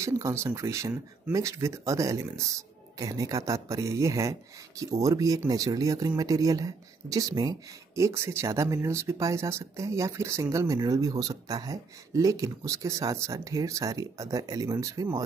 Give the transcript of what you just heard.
Concentration mixed with other elements. कहने का तात्पर्य यह है कि ओर भी एक naturally occurring material है जिसमें एक से ज़्यादा मिनरल्स भी पाए जा सकते हैं या फिर सिंगल मिनरल भी हो सकता है, लेकिन उसके साथ साथ ढेर सारी अदर एलिमेंट्स भी।